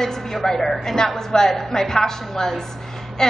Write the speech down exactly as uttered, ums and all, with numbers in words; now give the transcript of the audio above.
To be a writer, and that was what my passion was.